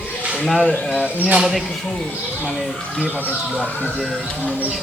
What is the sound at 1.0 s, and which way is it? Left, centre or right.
Speech, right.